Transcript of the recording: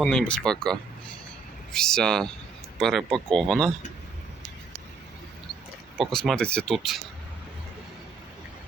Безпека вся перепакована. По косметиці тут.